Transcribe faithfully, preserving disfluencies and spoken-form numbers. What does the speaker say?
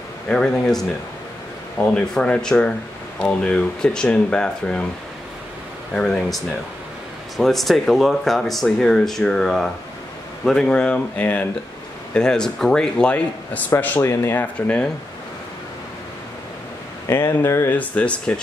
Everything is new. All new furniture, all new kitchen, bathroom, everything's new. So let's take a look. Obviously here is your uh, living room, and it has great light, especially in the afternoon. And there is this kitchen.